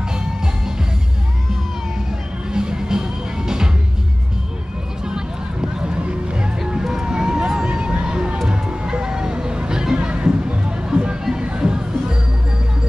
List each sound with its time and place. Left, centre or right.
2.5 s music: centre
5.0 s music: centre
6.6 s vehicle: centre
8.5 s music: centre